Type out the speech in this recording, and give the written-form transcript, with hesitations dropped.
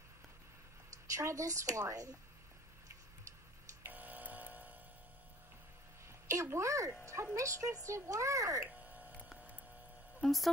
Try this one. It worked! Headmistress, it worked! I'm still